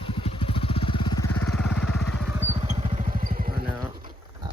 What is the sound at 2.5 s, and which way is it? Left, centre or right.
Vehicle, centre.